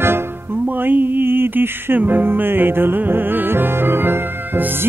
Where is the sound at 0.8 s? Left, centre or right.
Right.